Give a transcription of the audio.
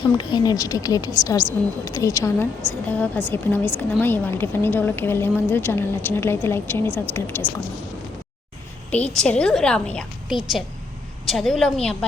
Welcome to Energetic Little Stars 143 channel. సరదాగా కాసేపు నవ్వేసుకుందామా? ఇవాళ ఫన్నీ జోక్లోకి వెళ్ళే ముందు ఛానల్ నచ్చినట్లయితే లైక్ చేయండి, సబ్స్క్రైబ్ చేసుకోండి. టీచరు రామయ్య. టీచర్: చదువులో మీ అబ్బాయి.